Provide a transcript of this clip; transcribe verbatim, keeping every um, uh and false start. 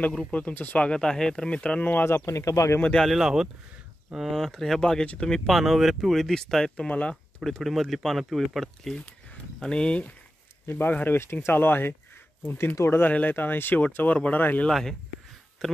ग्रुपवर तुमचं स्वागत आहे. तर मित्रांनो, आज आपण एका बागेमध्ये आलेलो आहोत. तर ह्या बागेची तुम्ही पानं वगैरे पिवळी दिसत आहेत तुम्हाला, थोडी थोडी मधली पानं पिवळी पडतील आणि ही बाग हार्वेस्टिंग चालू आहे. दोन तीन तोडं झालेलं आहेत आणि शेवटचा वरबडा राहिलेला आहे. तर.